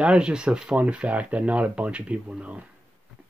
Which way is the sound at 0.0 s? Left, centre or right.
Centre.